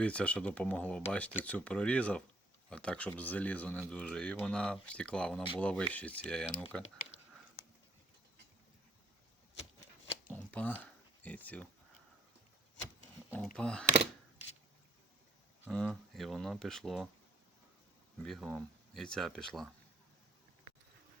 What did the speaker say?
Дивіться, що допомогло. Бачите, цю прорізав, а так, щоб залізо не дуже. І вона втекла, вона була вище цієї, а ну-ка. Опа. І цю. Опа. А, і воно пішло бігом. І ця пішла.